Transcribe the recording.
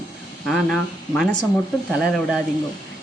ஆனால் மனசை மட்டும் தளர விடாதீங்க.